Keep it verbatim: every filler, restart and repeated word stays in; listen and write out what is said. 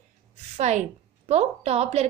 five. இப்போது டாப்பில்.